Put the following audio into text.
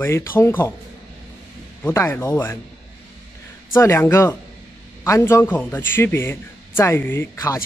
为通孔，不带螺纹。这两个安装孔的区别在于卡。